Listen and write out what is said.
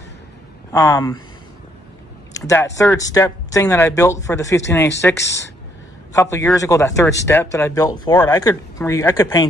That third step thing that I built for the 1586 a couple years ago, that third step that I built for it, I could paint